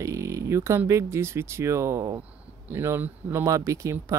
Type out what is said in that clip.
You can bake this with your normal baking pan.